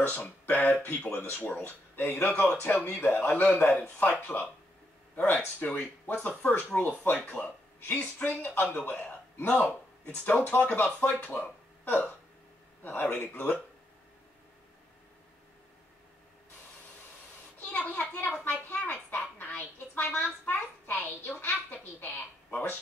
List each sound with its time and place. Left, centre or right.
0.0 s speech: left
17.6 s speech: left
18.5 s a sound: left